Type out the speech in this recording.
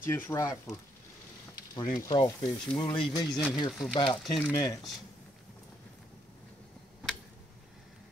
Just right for them crawfish. And we'll leave these in here for about 10 minutes.